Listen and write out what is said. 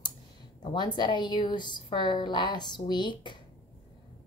The ones that I used for last week.